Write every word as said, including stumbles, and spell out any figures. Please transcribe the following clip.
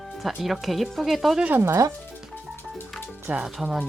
자, 이렇게 예쁘게 떠주셨나요? 자, 전원.